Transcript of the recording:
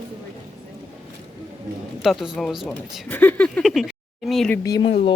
Тато знову дзвонить. Мій любимий.